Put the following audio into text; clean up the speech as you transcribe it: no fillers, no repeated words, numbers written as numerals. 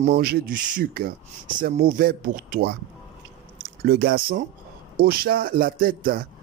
Manger du sucre, c'est mauvais pour toi. Le garçon hocha la tête.